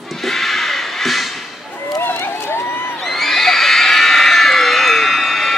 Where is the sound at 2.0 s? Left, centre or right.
Left.